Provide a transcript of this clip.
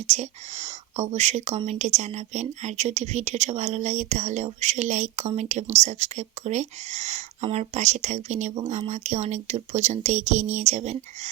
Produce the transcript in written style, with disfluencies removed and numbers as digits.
হয়েছে অবশ্যই কমেন্টে জানাবেন। আর যদি ভিডিওটা ভালো লাগে তাহলে অবশ্যই লাইক, কমেন্ট এবং সাবস্ক্রাইব করে আমার পাশে থাকবেন এবং আমাকে অনেক দূর পর্যন্ত এগিয়ে নিয়ে যাবেন।